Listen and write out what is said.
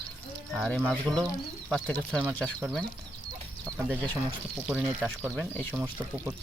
আর এই মাছগুলো 5 থেকে 6 মাস চাষ করবেন। আপনাদের যে সমস্ত পুকুরে নিয়ে চাষ করবেন, এই সমস্ত পুকুর।